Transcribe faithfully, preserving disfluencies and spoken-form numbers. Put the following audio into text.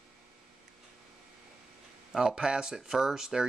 I'll pass it first. There.